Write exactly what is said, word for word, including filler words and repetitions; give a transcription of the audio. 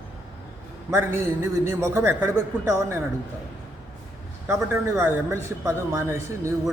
మరి నీ నీవు నీ ముఖం ఎక్కడ పెట్టుకుంటావని నేను అడుగుతాను. కాబట్టి నువ్వు ఆ ఎమ్మెల్సీ పదవి మానేసి నీవు కూడా.